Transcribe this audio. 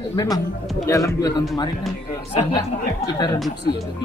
Memang dalam 2 tahun kemarin kan sangat kita reduksi ya.